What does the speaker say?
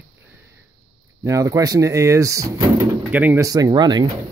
Now the question is getting this thing running.